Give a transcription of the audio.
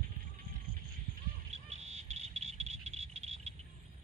(no speech)